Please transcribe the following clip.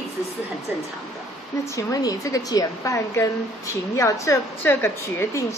直是很正常的。那请问你这个减半跟停药这个决定。